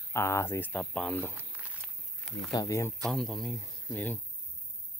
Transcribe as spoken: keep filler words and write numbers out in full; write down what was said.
Ah, sí está pando. Está bien pando, amigos. Miren.